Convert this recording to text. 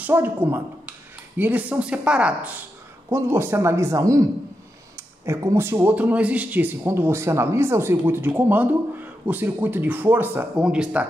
Só de comando. E eles são separados. Quando você analisa um, é como se o outro não existisse. Quando você analisa o circuito de comando, o circuito de força, onde está